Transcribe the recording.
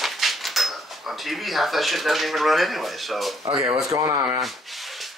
On TV, half that shit doesn't even run anyway, so. Okay, what's going on, man?